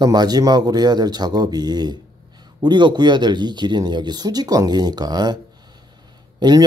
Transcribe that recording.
마지막으로 해야 될 작업이 우리가 구해야 될 이 길이는 여기 수직관계니까.